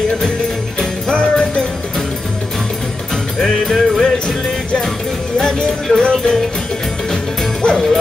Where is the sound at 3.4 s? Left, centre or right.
Centre.